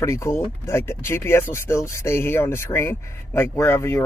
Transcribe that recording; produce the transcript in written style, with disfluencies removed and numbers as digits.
Pretty cool. Like the GPS will still stay here on the screen, like wherever you're.